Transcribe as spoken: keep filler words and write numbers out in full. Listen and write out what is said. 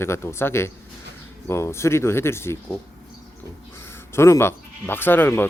제가 또 싸게 뭐 수리도 해드릴 수 있고, 또 저는 막 막사를 뭐.